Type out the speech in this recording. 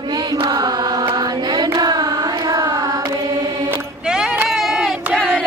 अभिमान ना आवे। तेरे।